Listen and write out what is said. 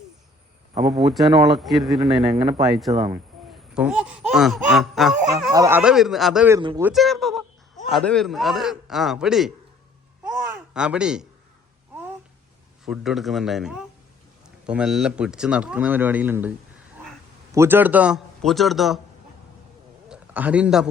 അപ്പോൾ പൂച്ചേനെ ഉളക്കി ഇരുത്തിയിട്ടുണ്ടായിന്, എങ്ങനെ പായിച്ചതാണ്. അപ്പം ആ ആ ആ ആ, അതാ വരുന്നു, അതാ വരുന്നു, പൂച്ച വരുന്നതാ, അതാ വരുന്നു, അത് ആ പിടി, ആ പിടി. ഫുഡ് കൊടുക്കുന്നുണ്ടായിന്. അപ്പം മെല്ലെ പിടിച്ച് നടക്കുന്ന പരിപാടിയിലുണ്ട്. പൂച്ച എടുത്തോ, പൂച്ച എടുത്തോ, അടിണ്ടാ.